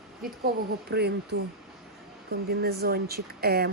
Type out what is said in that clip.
Квіткового принту комбінезончик.